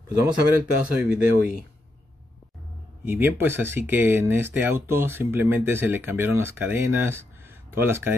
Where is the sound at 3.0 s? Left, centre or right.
Centre.